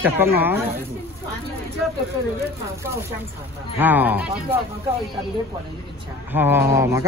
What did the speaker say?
食饭哦。这特别是咧马告香肠啦。好。马告伊家己咧管的这个车。好好好，马。